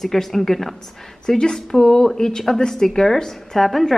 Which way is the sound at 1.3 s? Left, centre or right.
Centre.